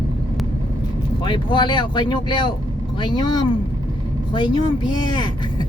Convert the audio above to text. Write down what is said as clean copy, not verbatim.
ข่อยพอแล้วข่อยยกแล้วข่อยยอม ข่อยยอมแพ้